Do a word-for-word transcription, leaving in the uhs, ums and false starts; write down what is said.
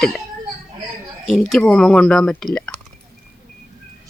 എനിക്ക് പോകുമ്പം കൊണ്ടുപോകാൻ പറ്റില്ല.